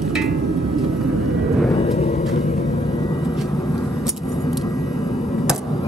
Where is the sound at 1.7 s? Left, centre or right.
Centre.